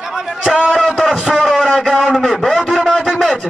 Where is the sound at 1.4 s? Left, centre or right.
Centre.